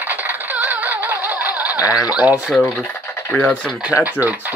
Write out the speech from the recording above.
And also, we have some cat jokes.